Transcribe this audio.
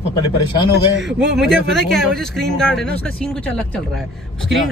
पहले परेशान हो गए। वो मुझे पता क्या है, वो जो स्क्रीन गार्ड है ना उसका सीन कुछ अलग चल रहा है। स्क्रीन।